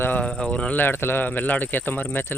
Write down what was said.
ஒரு நல்ல இடத்துல வெள்ளாடுக்கு ஏற்ற மாதிரி மேய்ச்சல்.